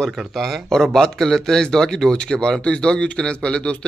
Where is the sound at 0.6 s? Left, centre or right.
Centre.